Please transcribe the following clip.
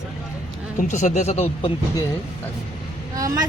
तुमचं सध्याचं आता उत्पन्न किती आहे? काय? माझं.